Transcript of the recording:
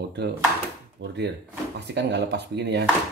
Mode bordir. Pastikan nggak lepas begini ya.